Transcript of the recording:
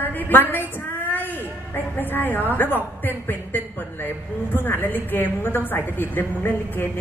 มันไม่ใช่ ไม่ใช่เหรอ แล้วบอกเต้นเป็นเต้นเปิ่นเลยมึงเพิ่งหัดเล่นลิเกมึงก็ต้องใส่จริตเลยมึงเล่นลิเก